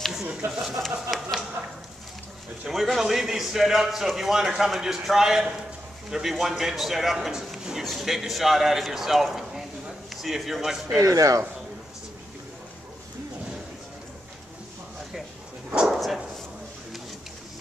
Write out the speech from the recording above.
And we're going to leave these set up, so if you want to come and just try it, there'll be one bench set up and you can take a shot at it yourself and see if you're much better. Hey now. Okay. That's it.